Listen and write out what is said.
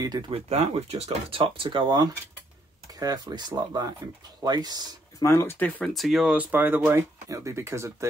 With that, we've just got the top to go on. Carefully slot that in place. If mine looks different to yours, by the way, it'll be because of the